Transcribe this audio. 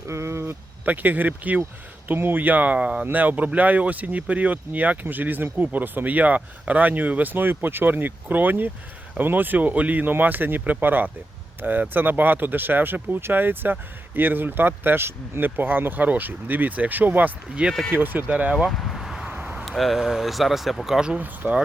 таких грибків, тому я не обробляю осінній період ніяким желізним купоросом. Я ранньою весною по чорній кроні вносю олійно-масляні препарати. Це набагато дешевше виходить, і результат теж непогано хороший. Дивіться, якщо у вас є такі ось дерева, зараз я покажу. Так.